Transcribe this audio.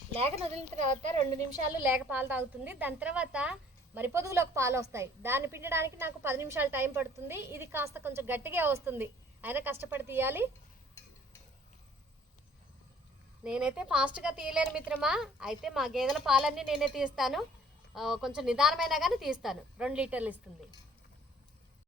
లేగను వదిలిన తర్వాత 2 నిమిషాలు లేగ పాలు తాగుతుంది. దాని తర్వాత మరి పొదుగులోకి పాలు వస్తాయి. దాన్ని పిండడానికి నాకు 10 నిమిషాలు టైం పడుతుంది. ఇది కాస్త కొంచెం గట్టిగా వస్తుంది, అయినా కష్టపడి తీయాలి. నేనైతే ఫాస్ట్గా తీయలేను మిత్రమా. అయితే మా గేదెల పాలన్నీ నేనే తీస్తాను. కొంచెం నిదానమైనా కానీ తీస్తాను. 2 లీటర్లు ఇస్తుంది.